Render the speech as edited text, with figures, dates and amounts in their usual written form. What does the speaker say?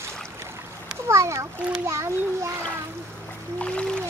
Banyak kuyam.